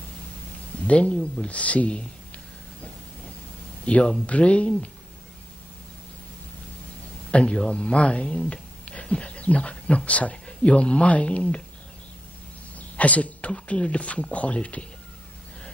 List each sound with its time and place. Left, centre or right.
0.8 s speech: left
3.8 s speech: left
7.2 s speech: left
12.7 s a sound: left
13.5 s speech: left